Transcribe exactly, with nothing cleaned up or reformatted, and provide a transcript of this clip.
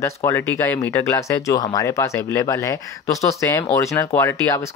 दस क्वालिटी का ये मीटर ग्लास है जो हमारे पास अवेलेबल है। दोस्तों same original quality आप इसको।